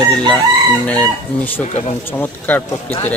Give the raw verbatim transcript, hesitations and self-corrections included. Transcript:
আলহামদুলিল্লাহ, এমনি মিশুক এবং চমৎকার প্রকৃতির।